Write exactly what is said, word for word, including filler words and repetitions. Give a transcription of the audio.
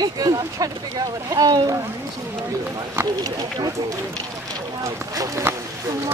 Good. I'm trying to figure out what I Oh.